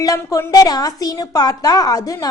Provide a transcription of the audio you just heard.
உள்ளம் கொண்ட ராசின்னு பார்த்தா அது.